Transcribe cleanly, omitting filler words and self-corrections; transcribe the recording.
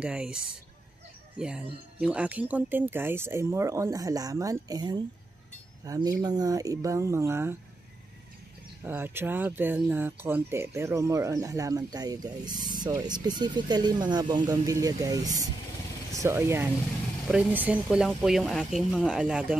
Guys. Yan. Yung aking content, guys, ay more on halaman and may mga ibang mga travel na konti. Pero more on halaman tayo, guys. So, specifically mga bougainvillea, guys. So, ayan. Present ko lang po yung aking mga alagang